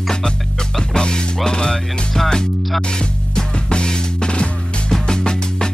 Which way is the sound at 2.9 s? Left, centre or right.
Left.